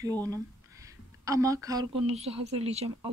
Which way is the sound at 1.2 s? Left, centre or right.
Centre.